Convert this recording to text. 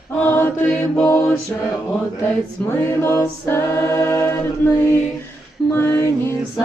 А ти, Боже, Отець милосердний, мені.